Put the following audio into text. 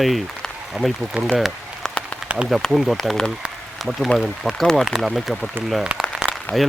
அமைப்பு கொண்ட அந்த பூந்தோட்டங்கள் மற்றும் அதன் பக்கவாட்டில் அமைக்கப்பட்டுள்ள அயல்.